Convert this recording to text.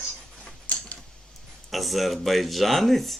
Азербайджанець?